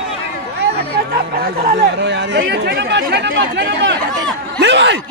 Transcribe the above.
भाई जल्दी मारो यार। 6 number, 6 number, 6 number. ले भाई।